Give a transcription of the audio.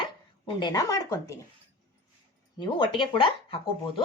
ಉಂಡೆನ ಮಾಡ್ಕೊತೀನಿ. ನೀವು ಒಟ್ಟಿಗೆ ಕೂಡ ಹಾಕೋಬೋದು.